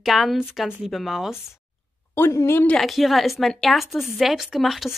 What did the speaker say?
Ganz, ganz liebe Maus. Und neben der Akira ist mein erstes selbstgemachtes